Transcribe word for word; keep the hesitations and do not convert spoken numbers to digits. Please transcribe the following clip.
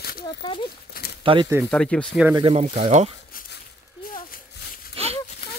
Jo, tady. Tady tím, tady tím směrem, jak jde mamka, jo? Jo.